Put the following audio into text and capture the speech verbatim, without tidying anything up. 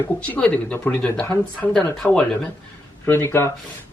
꼭 찍어야 되거든요. 볼린저 밴드 한 상단을 타고 가려면. 그러니까.